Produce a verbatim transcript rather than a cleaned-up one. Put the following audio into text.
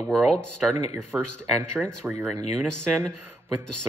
World, starting at your first entrance where you're in unison with the